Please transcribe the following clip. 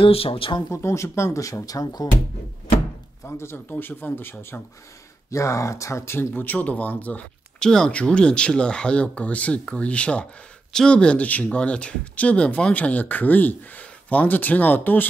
有小仓库，东西放的小仓库，房子这个东西放的小仓库，呀，它挺不错的房子。这样组联起来还要隔水隔一下。这边的情况呢，这边方向也可以，房子挺好，都是。